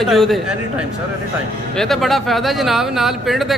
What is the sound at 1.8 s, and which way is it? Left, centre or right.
Speech, centre.